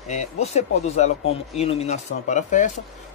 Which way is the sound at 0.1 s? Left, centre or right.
Left.